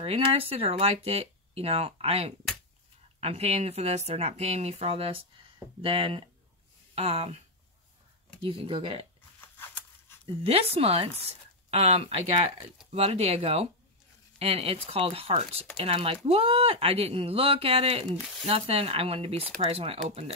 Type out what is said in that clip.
Are interested or liked it, you know, I'm paying for this. They're not paying me for all this. Then you can go get it. This month's, I got about a day ago, and it's called Heart. And I'm like, what? I didn't look at it and nothing. I wanted to be surprised when I opened it.